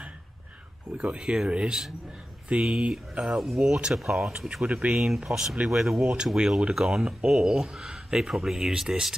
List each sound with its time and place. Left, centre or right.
0.9 s speech: centre
4.3 s speech: centre
4.9 s speech: centre